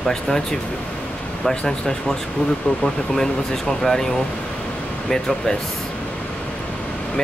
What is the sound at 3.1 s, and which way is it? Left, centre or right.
Speech, centre.